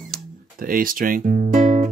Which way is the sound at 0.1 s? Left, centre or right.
Right.